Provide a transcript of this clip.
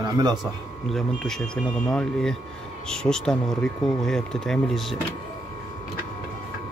هنعملها صح. زي ما أنتم شايفين يا جماعة الايه السوسته هنوريكم وهي بتتعمل إزاي.